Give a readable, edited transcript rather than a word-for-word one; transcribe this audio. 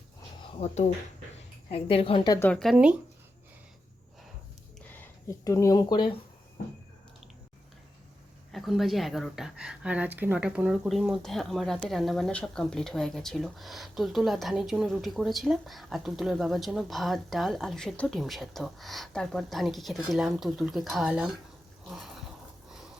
অত 1-1.5 ঘন্টার দরকার নেই, একটু নিয়ম করে। এখন বাজে 11টা, আর আজকে 9টা 15-20-র মধ্যে আমার রাতে রান্নাবান্না সব কমপ্লিট হয়ে গেছিলো। তুলতুল আর ধানের জন্য রুটি করেছিলাম, আর তুলতুলের বাবার জন্য ভাত, ডাল, আলু সেদ্ধ, ডিম সেদ্ধ। তারপর ধানিকে খেতে দিলাম, তুলতুলকে খাওয়ালাম।